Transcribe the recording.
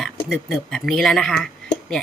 หนึบๆแบบนี้แล้วนะคะ เนี่ย